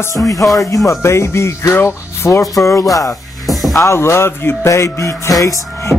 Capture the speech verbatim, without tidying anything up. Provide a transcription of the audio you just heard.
Sweetheart, you my baby girl for for life. I love you, baby cakes.